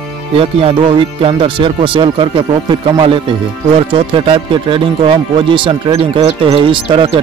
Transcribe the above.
1 या 2 वीक के अंदर शेयर को सेल करके प्रॉफिट कमा लेते हैं। और चौथे टाइप के ट्रेडिंग को हम पोजीशन ट्रेडिंग कहते हैं। इस तरह के